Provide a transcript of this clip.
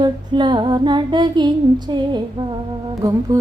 దొడ్ల నడగించేవా. గుంపు.